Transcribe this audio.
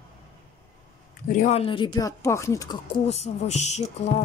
Реально, ребят, пахнет кокосом, вообще классно.